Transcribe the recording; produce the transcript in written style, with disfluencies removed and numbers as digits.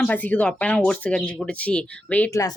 பசிக்குதோ அப்போல்லாம் ஓட்ஸு கஞ்சி குடிச்சு வெயிட் லாஸ்.